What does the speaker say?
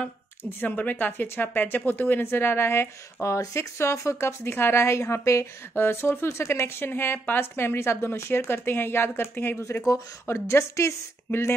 दिसंबर में काफ़ी अच्छा पैचअप होते हुए नजर आ रहा है। और 6 ऑफ कप्स दिखा रहा है यहाँ पे सोलफुल सा कनेक्शन है, पास्ट मेमोरीज आप दोनों शेयर करते हैं, याद करते हैं एक दूसरे को, और जस्टिस मिलने।